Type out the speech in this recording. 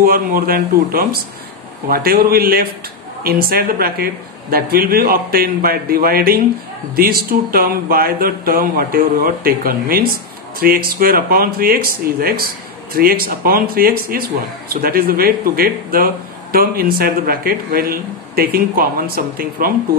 Or more than two terms, whatever we left inside the bracket, that will be obtained by dividing these two terms by the term whatever you have taken. Means 3x square upon 3x is x, 3x upon 3x is 1. So that is the way to get the term inside the bracket when taking common something from two.